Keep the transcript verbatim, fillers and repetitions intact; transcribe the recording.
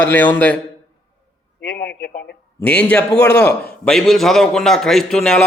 ఏముంది? ఏముంది చెప్పండి. నేను చెప్పకూడదు. బైబిల్ చదవకుండా క్రైస్తవుని ఎలా?